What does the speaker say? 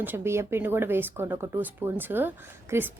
కొంచెం బియ్యం పిండి కూడా వేసుకోండి, ఒక 2 స్పూన్స్. క్రిస్పీ.